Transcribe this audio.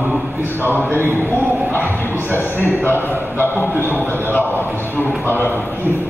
Fiscal anterior. O artigo 60 da Constituição Federal, em seu parágrafo 5º,